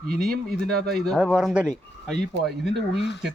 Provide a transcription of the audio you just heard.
ഇനിയും ഇതിന്റെ അകത്ത് ഇത് അത് പുറന്തൊലി. ഇതിന്റെ ഉള്ളിൽ.